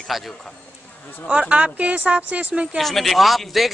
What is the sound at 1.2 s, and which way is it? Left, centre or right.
Speech, right.